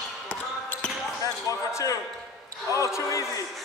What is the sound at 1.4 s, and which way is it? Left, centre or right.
Basketball bounce, left.